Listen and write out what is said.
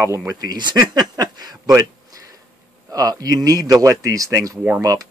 Problem with these. But you need to let these things warm up.